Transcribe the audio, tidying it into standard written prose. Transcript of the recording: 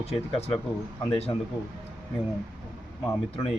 చేతి ఖర్చులకు అందజేసినందుకు మేము మా మిత్రుని.